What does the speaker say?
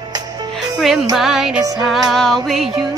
Remind us how we